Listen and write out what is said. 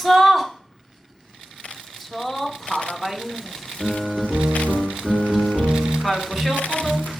저 바다가 있네. 갈 곳이 없거든.